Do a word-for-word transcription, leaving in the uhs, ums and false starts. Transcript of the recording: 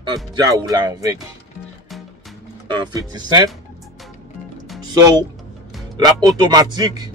Ant Ja Rule avèk an fifty Cent. So, l ap otomatik.